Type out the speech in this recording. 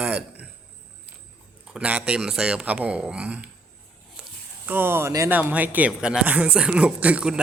ด คุณนาเต็มเซิร์ฟครับผม ก็แนะนำให้เก็บกันนะ สรุปคือคุณ